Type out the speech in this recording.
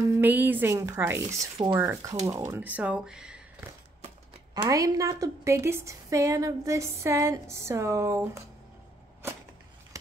Amazing price for cologne. So I'm not the biggest fan of this scent, so.